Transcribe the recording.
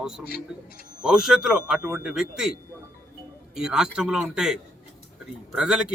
అవసరం ఉంది. భవిష్యత్తులో అటువంటి వ్యక్తి ఈ రాష్ట్రంలో ఉంటే అది ప్రజలకి.